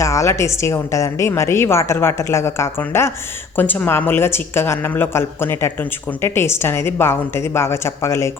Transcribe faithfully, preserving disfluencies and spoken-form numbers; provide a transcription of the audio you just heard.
చాలా టేస్టీగా ఉంటుందండి. మరీ వాటర్ వాటర్ లాగా కాకుండా కొంచెం మామూలుగా చిక్కగా అన్నంలో కలుపుకునేటట్టు ఉంచుకుంటే టేస్ట్ అనేది బాగుంటుంది, బాగా చప్పగా లేకుండా.